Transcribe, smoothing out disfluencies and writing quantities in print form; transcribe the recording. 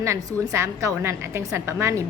นั่น 039 นั่น จั่งซั้นประมาณนี้